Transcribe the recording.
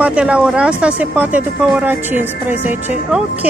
Poate la ora asta, se poate după ora 15. Ok.